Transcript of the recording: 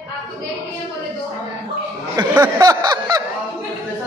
आपको देख लिए बोले 2000।